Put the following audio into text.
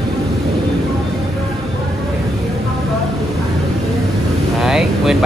Đấy, nguyên.